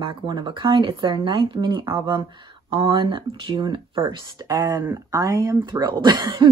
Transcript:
Back One of a Kind. It's their 9th mini album on June 1st, and I am thrilled.